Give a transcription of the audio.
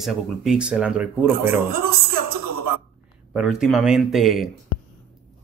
Google Pixel, Android puro, pero últimamente.